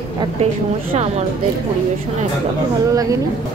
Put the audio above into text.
একটাই সমস্যা, আমার ওদের পরিবেশনা একদমই ভালো লাগেনি।